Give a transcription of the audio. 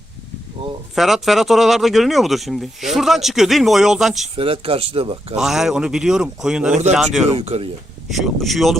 O Ferhat oralarda görünüyor mudur şimdi? Şuradan çıkıyor değil mi? O yoldan Ferhat karşıda bak. Karşıda. Hayır, onu biliyorum. Koyunları falan Oradan çıkıyor diyorum. yukarıya. Şu yolu.